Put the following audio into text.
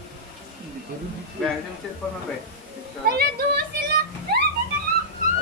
Be, yung cellphone mo, be. Hala, duha sila!